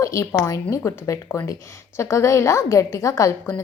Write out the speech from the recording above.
ఈ పాయింట్ని గుర్తుపెట్టుకోండి. చక్కగా ఇలా గట్టిగా కలుపుకున్న.